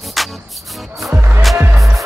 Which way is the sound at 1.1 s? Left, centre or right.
Right.